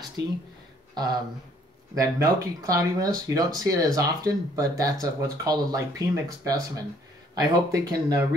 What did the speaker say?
That milky cloudiness, you don't see it as often, but that's what's called a lipemic specimen. I hope they can